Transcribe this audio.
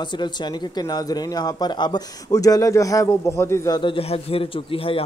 Serial यानी कि नाज़रीन यहाँ पर अब उजाला जो है वो बहुत ही ज़्यादा जो है घिर चुकी है।